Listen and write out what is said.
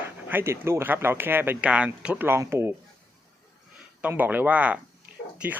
ให้ติดลูกนะครับ เราแค่เป็นการทดลองปลูก ต้องบอกเลยว่าที่